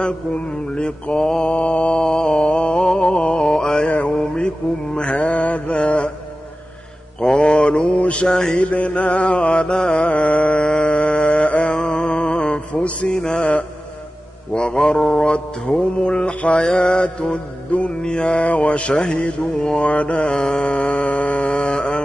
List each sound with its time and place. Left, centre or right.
0.0 s mantra: centre
2.7 s mantra: centre
4.9 s mantra: left
7.2 s mantra: left
8.3 s mantra: centre
8.5 s mantra: left
13.4 s mantra: left